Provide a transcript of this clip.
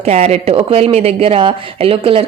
carrot, ఒకవేళ మీ దగ్గర yellow colour